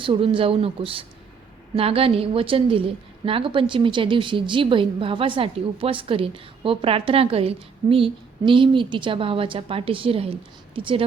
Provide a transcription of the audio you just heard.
सोडून जाऊ नकोस. नागाने वचन दिले, नागपंचमीच्या दिवशी जी बहीण भावासाठी उपवास करेल व प्रार्थना करेल, मी नेहमी तिच्या भावाच्या पाठीशी राहील. तिचे.